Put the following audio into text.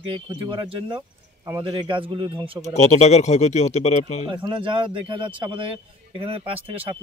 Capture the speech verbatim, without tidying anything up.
ক্ষতি করার জন্য আমাদের এই গাছগুলো ধ্বংস করা। কত টাকার ক্ষয়ক্ষতি হতে পারে আপনার? এখানে যা দেখা যাচ্ছে আমাদের এখানে পাঁচ থেকে সাত।